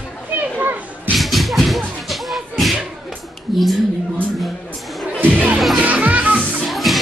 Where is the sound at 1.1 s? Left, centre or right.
Centre.